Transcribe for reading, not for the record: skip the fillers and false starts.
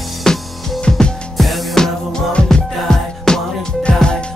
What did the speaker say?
Have you ever wanted to die, wanted to die?